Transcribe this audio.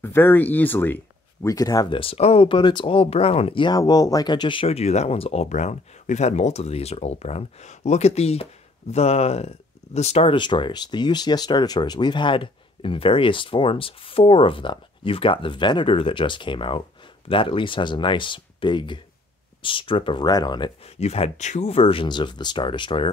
Very easily, we could have this. Oh, but it's all brown. Yeah, well, like I just showed you, that one's all brown. We've had multiple of these are all brown. Look at the Star Destroyers, the UCS Star Destroyers. We've had, in various forms, 4 of them. You've got the Venator that just came out. That at least has a nice big strip of red on it. You've had 2 versions of the Star Destroyer.